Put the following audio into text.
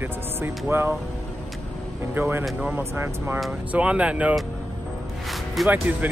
Get to sleep well and go in at normal time tomorrow. So on that note, if you like these videos,